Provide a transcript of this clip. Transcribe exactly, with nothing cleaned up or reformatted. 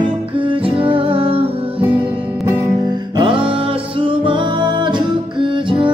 रुक जाए, आसमां झुक।